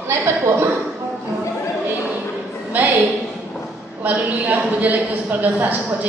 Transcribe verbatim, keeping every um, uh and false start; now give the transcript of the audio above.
Nai pat ko ma. Mai. Malulu ya bujale ko spalgasa.